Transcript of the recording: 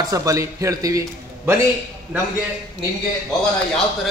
ವಾಟ್ಸಪ್ಪಲ್ಲಿ ಹೇಳ್ತೀವಿ. ಬನ್ನಿ, ನಮಗೆ ನಿಮಗೆ ಭವನ ಯಾವ ಥರ.